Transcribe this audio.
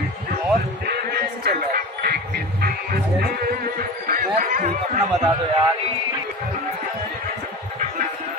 और कैसे चल रहा है? मैं तो ठीक, अपना बता दो यार।